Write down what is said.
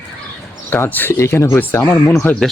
কাজ এখানে হয়েছে। আমার মনে হয় দেশ।